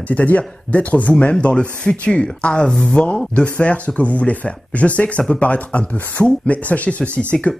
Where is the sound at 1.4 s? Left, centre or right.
Left.